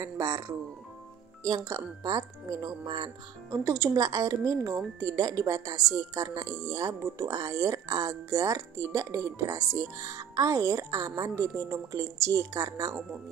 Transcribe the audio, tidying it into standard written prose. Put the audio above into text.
Baru. Yang keempat, minuman. Untuk jumlah air minum tidak dibatasi karena ia butuh air agar tidak dehidrasi. Air aman diminum kelinci karena umumnya.